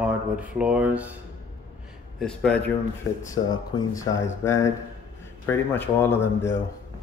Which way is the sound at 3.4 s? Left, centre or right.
Left.